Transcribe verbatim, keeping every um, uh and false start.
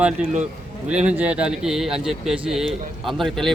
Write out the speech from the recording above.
మున్సిపాలిటీలు విలీనం చేయడానికి అని చెప్పేసి అందరికీ తెలియ.